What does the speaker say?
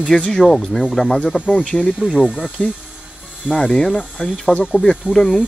Dias de jogos, né? O gramado já está prontinho ali para o jogo. Aqui na arena a gente faz uma cobertura num